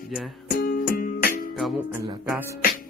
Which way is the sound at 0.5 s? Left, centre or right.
Left.